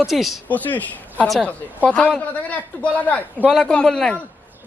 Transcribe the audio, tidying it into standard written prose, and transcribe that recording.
25। 25। আচ্ছা, কথা বল। দেখেন একটু গলা নাই, গলা কম্বল নাই।